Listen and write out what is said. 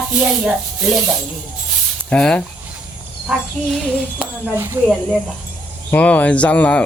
হ্যাঁ, ও জানলা।